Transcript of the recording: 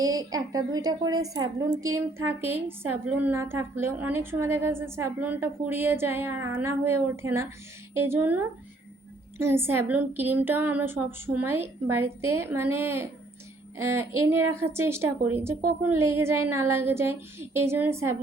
একটা দুইটা করে স্যাভলন ক্রিম থাকেই, স্যাভলন না থাকলেও অনেক সময় দেখা যাচ্ছে স্যাভলনটা ফুরিয়ে যায় আর আনা হয়ে ওঠে না। এই জন্য স্যাভলন ক্রিমটাও আমরা সব সময় বাড়িতে মানে এনে রাখার চেষ্টা করি যে কখন লেগে যায় না লাগে যায়, এই জন্য।